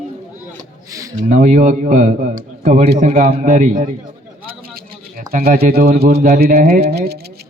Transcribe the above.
नवयुवक कबड्डी संघ आमदारी या संघाचे 2 गुण झालेले आहेत.